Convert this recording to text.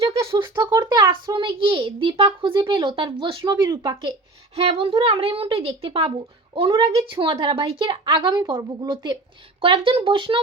সুস্থ করতে আশ্রমে গিয়ে দীপা খুঁজে পেল তার বৈষ্ণবী রূপাকে। হ্যাঁ বন্ধুরা, আমরা এমনটাই দেখতে পাবো অনুরাগের ছোঁয়া ধারাবাহিকের আগামী পর্বগুলোতে। কয়েকজন বৈষ্ণব।